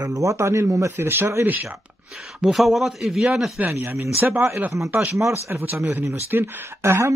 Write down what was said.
الوطني الممثل الشرعي للشعب. مفاوضات إيفيان الثانية من 7 إلى 18 مارس 1962 أهم.